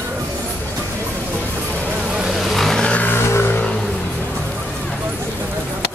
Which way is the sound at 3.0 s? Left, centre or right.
Left.